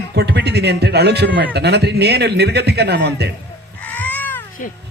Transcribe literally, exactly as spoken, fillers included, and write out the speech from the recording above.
ಕೊಟ್ಬಿಟ್ಟಿದ್ದೀನಿ ಅಂತ ಹೇಳಿ ಅಳೋಕ್ ಶುರು ಮಾಡ್ತಾರೆ. ನನ್ನ ಹತ್ರ ಇನ್ನೇನು ಇಲ್ಲ, ನಿರ್ಗತಿಕ ನಾನು ಅಂತೇಳಿ.